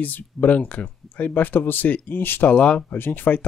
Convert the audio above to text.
Branca. Aí basta você instalar, a gente vai estar